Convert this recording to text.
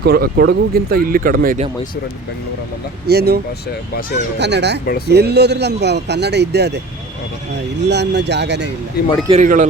ಕೊಡಗುಗಿಂತ ಇಲ್ಲಿ ಕಡಿಮೆ ಇದೆಯಾ ಮೈಸೂರಲ್ಲಿ, ಬೆಂಗಳೂರಲ್ಲೆಲ್ಲ? ಏನು? ಭಾಷೆ ಕನ್ನಡ ಬಳಸೋ ಎಲ್ಲೋದ್ರೂ ನಮ್ಮ ಕನ್ನಡ ಇದ್ದೇ ಅದೇ. ಇಲ್ಲ ಅನ್ನೋ ಜಾಗನೇ ಇಲ್ಲ. ಈ ಮಡಿಕೇರಿಗಳೆಲ್ಲ.